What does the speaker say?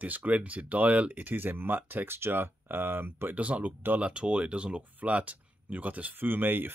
This gradiented dial, it is a matte texture, but it does not look dull at all. It doesn't look flat. You've got this fume